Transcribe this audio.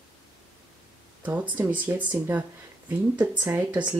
Trotzdem ist jetzt in der Winterzeit das